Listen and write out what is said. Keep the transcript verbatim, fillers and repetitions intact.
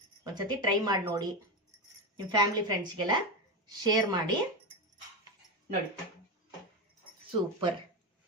ಒಂದ್ಸತಿ ಟ್ರೈ ಮಾಡಿ ನೋಡಿ, ನಿಮ್ಮ ಫ್ಯಾಮಿಲಿ ಫ್ರೆಂಡ್ಸ್ಗೆಲ್ಲ ಶೇರ್ ಮಾಡಿ ನೋಡಿ. ಸೂಪರ್.